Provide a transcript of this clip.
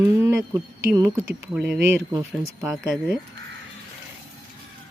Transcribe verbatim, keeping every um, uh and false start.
சின்ன குட்டி மூக்குத்தி போலவே இருக்கும் ஃப்ரெண்ட்ஸ் பார்க்க அது.